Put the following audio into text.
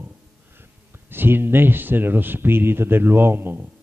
Si innesta nello spirito dell'uomo.